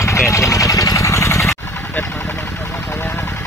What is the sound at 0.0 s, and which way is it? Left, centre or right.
Vehicle, left.